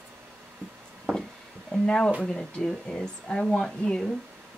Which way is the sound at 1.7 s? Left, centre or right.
Centre.